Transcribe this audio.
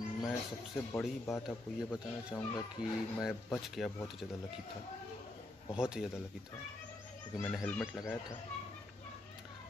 मैं सबसे बड़ी बात आपको ये बताना चाहूँगा कि मैं बच गया, बहुत ही ज़्यादा लकी था, बहुत ही ज़्यादा लकी था, क्योंकि मैंने हेलमेट लगाया था।